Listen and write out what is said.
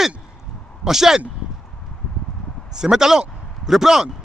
Enchaîne. C'est mes talons. Reprendre.